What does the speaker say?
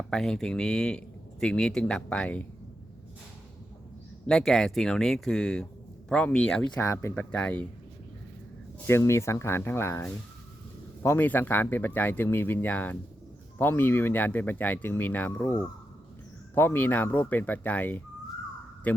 ไปแห่งสิ่งนี้ สิ่งนี้จึงดับไป ได้แก่สิ่งเหล่านี้คือ เพราะมีอวิชชาเป็นปัจจัย จึงมีสังขารทั้งหลาย เพราะมีสังขารเป็นปัจจัยจึงมีวิญญาณ เพราะมีวิญญาณเป็นปัจจัยจึงมีนามรูป เพราะมีนามรูปเป็นปัจจัย จึง